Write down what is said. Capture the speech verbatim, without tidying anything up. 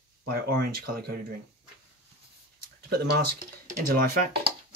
by an orange colour-coded ring. To put the mask into LifeVac,